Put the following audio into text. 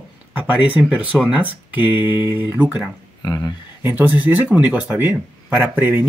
Aparecen personas que lucran. Entonces, ese comunicado está bien para prevenir.